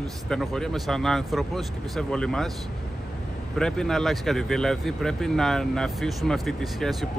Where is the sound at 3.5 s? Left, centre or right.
Centre.